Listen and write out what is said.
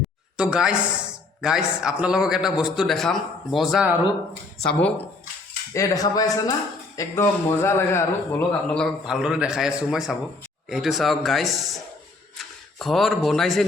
তো গাইছ, আপোনালোকক এটা বস্তু দেখাম, মজা আৰু চাব। এই দেখা পাই আছে না, একদম মজা লগা আৰু। ব'লক, আপোনালোকক ভালদৰে দেখাই আছোঁ মই, চাব। এইটো চাওক গাইছ, ঘৰ বনাইছে।